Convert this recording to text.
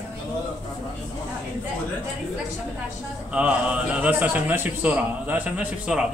ده ال reflection بتاع ال shadow. لا، بس عشان ماشي بسرعة، ده عشان ماشي بسرعة.